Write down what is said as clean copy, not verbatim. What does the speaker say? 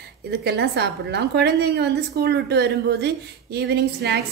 இதுக்கெல்லாம் சாப்பிடலாம். குழந்தைங்க வந்து ஸ்கூல் விட்டு வரும்போது ஈவினிங் ஸ்நாக்ஸ்.